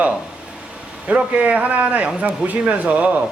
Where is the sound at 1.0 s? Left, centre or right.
Right.